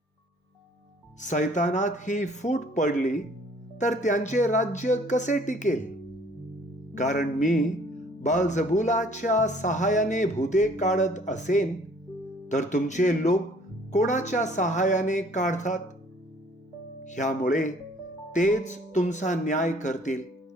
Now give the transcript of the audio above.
सैतानात ही फूट पडली तर त्यांचे राज्य कसे टिकेल? कारण मी बालजबुलाच्या सहाय्याने भूते काढत असेन तर तुमचे लोक कोणाच्या सहाय्याने काढतात? ह्यामुळे तेच तुमचा न्याय करतील.